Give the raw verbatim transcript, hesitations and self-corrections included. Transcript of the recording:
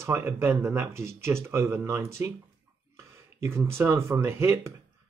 Tighter bend than that, which is just over ninety. You can turn from the hip.